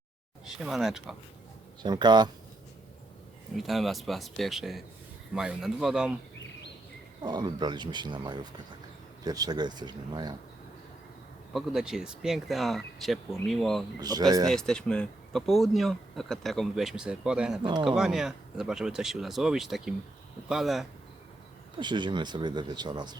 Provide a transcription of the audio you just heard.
Siemaneczko. Siemka. Witamy Was po raz pierwszy w maju nad wodą. O, wybraliśmy się na majówkę, tak. Pierwszego jesteśmy maja. Pogoda dzisiaj jest piękna, ciepło, miło. Grzeje. Obecnie jesteśmy po południu, akurat taką wybraliśmy sobie porę na wędkowanie. Zobaczymy, co się uda zrobić w takim upale. Posiedzimy sobie do wieczora.